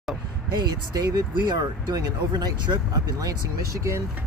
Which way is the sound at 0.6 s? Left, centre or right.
Right.